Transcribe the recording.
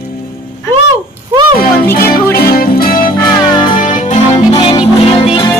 কোন দিকে ঘুরি? আমাদের ন্যানি বুড়িও দেখছে।